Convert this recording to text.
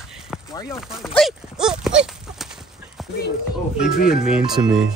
Why are y'all fighting? They being mean to me.